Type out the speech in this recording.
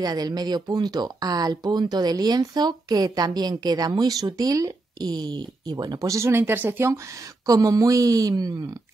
Del medio punto al punto de lienzo, que también queda muy sutil y bueno, pues es una intersección como muy,